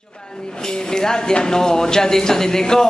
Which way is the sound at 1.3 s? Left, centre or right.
Left.